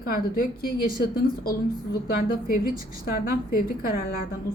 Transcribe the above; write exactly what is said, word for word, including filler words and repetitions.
Kartı diyor ki yaşadığınız olumsuzluklarda fevri çıkışlardan, fevri kararlardan.